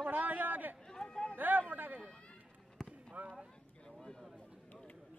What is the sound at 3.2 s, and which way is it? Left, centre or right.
Clip-clop, right.